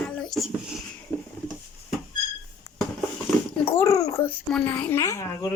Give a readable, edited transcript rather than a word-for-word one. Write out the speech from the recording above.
ভালো হয়েছে। গরুর গোস মনে হয় না? হ্যাঁ।